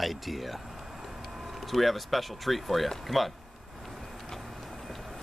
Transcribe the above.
Idea. So we have a special treat for you. Come on.